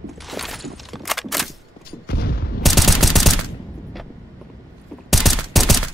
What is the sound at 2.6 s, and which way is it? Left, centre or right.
Fusillade, centre.